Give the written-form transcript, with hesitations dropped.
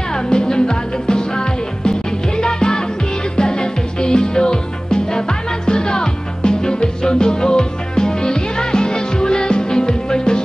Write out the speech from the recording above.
Mit nem Wahnsinnsgeschrei. Im Kindergarten geht es dann erst richtig los. Dabei meinst du doch, du bist schon so groß. Die Lehrer in der Schule, die sind furchtbar.